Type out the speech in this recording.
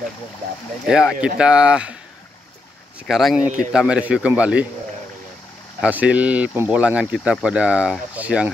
Ya, sekarang kita mereview kembali hasil pembolangan kita pada siang.